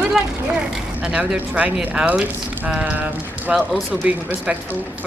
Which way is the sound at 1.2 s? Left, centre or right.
Centre.